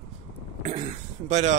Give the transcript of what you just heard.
But